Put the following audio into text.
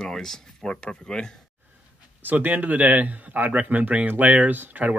Always work perfectly. So at the end of the day, I'd recommend bringing layers, try to wear